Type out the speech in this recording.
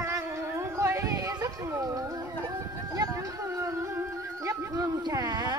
Khuây giấc ngủ nhấp hương trà.